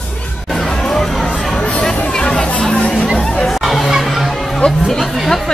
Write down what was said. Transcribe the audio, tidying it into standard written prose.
Ups, hier liegt ein Kopf.